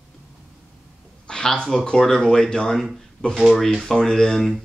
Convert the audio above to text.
Half of a quarter of a way done before we phone it in.